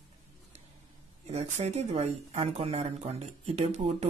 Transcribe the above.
ఇది ఎక్స్ అయితే ఇది వై అనుకున్నారనుకోండి. ఇటువైపు.